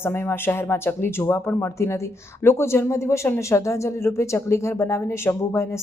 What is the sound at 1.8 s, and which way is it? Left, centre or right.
A woman's voice, left.